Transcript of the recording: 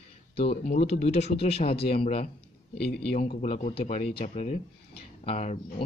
তো মূলত দুইটা সূত্রের সাহায্যে আমরা এই অঙ্কগুলো করতে পারি এই চ্যাপ্টারে। আর।